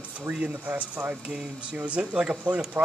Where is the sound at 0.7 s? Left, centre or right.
Right.